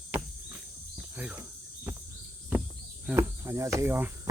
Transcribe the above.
아이고. 안녕하세요.